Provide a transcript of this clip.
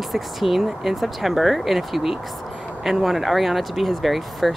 16 in September, in a few weeks, and wanted Ariyanna to be his very first